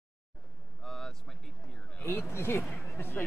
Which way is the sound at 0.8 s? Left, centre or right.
Centre.